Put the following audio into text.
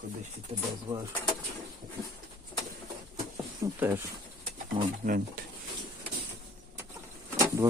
Куди ще тебе зважу. Ну теж, вон, гляньте.